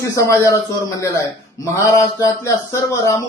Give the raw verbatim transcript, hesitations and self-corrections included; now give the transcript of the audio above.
समाजाला चोर म्हणलेला आहे. महाराष्ट्रातल्या सर्व रामू.